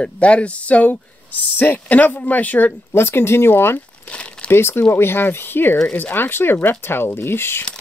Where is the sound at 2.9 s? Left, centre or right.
Left.